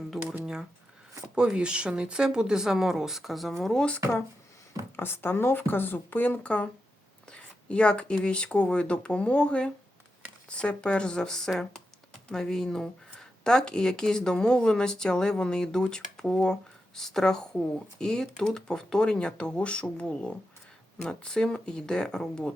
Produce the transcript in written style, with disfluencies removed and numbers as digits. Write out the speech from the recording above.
Дурня. Повішений. Це буде заморозка. Заморозка, остановка, зупинка. Як і військової допомоги, це перш за все на війну, так і якісь домовленості, але вони йдуть по страху. І тут повторення того, що було. Над цим йде робота.